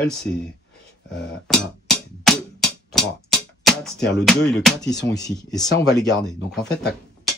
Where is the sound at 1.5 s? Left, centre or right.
Centre.